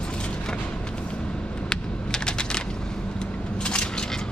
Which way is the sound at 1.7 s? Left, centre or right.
Left.